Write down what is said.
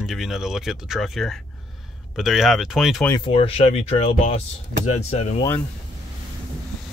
Give you another look at the truck here. But there you have it, 2024 Chevy Trail Boss Z71.